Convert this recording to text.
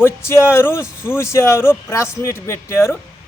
వచ్చారు, చూశారు, press meet పెట్టారు.